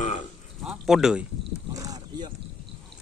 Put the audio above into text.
Hah? Padâ. Iyâ.